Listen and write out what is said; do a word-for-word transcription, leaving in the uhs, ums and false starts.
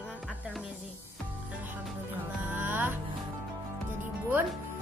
Imam At-Tirmizi. Alhamdulillah. Jadi Bun,